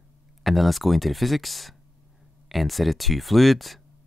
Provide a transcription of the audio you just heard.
And then let's go into the physics and set it to fluid.